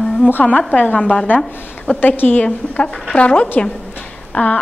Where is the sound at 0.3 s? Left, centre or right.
Left.